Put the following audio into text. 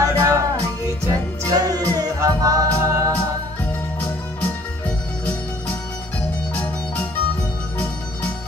ये चंचल हवा।